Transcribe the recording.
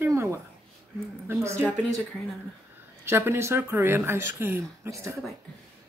Cream or what? Let me see. Japanese or Korean, I don't know. Japanese or Korean ice cream. Look at that. Take a bite.